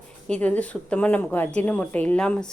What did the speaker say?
இது வந்து சுத்தமாக நமக்கு அஜினமோட்டோ இல்லாமல்.